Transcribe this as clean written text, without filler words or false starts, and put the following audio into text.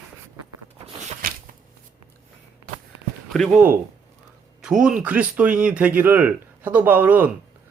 그리고 좋은 그리스도인이 되기를 사도 바울은